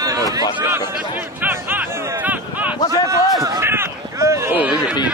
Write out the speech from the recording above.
Oh, flash. Left hand flash. Oh, look at feet.